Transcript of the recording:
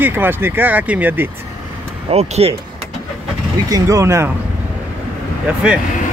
Kick מה שנקרא, רק עם ידית. אוקיי. We can go now. יפה.